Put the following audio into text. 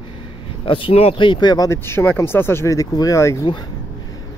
Ah, sinon après il peut y avoir des petits chemins comme ça, ça je vais les découvrir avec vous.